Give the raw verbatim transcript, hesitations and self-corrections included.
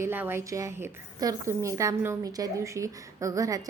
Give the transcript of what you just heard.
लावायचे आहेत. तर तुम्ही रामनवमीच्या दिवशी घराच्या.